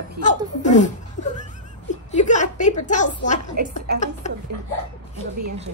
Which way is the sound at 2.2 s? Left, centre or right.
Left.